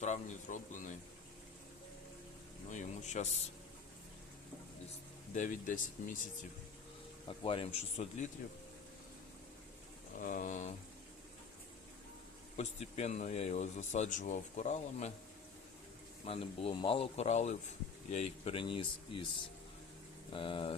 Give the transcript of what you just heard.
Травні зроблений. Ну, йому зараз десь 9-10 місяців. Акваріум 600 літрів. Постепенно я його засаджував коралами. У мене було мало коралів, я їх переніс із